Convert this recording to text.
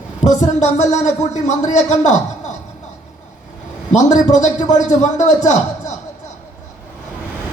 President MLA കൂട്ടി മന്ത്രിയെ കണ്ടോ? മന്ത്രി പ്രൊജക്ട് പഠിച്ച് ഫണ്ട് വെച്ച?